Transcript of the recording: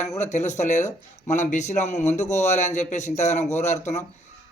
కూడా తెలుస్తలేదు. మనం బీసీలో ముందుకు పోవాలి అని చెప్పేసి ఇంతగానో కోరాడుతున్నాం.